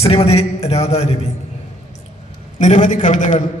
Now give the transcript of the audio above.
ശ്രീമതി രാധാ രവി നിരവധി കവിതകൾ.